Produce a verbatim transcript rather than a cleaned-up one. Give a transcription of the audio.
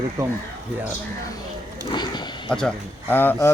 এরকম ইয়ে আছে। আচ্ছা, আহ, আহ,